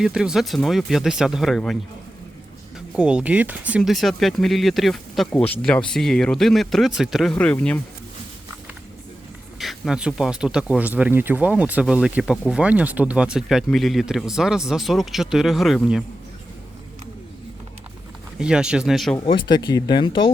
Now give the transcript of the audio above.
За ціною 50 гривень. Colgate 75 мл, також для всієї родини 33 гривні. На цю пасту також зверніть увагу, це велике пакування 125 мл, зараз за 44 гривні. Я ще знайшов ось такий Dental.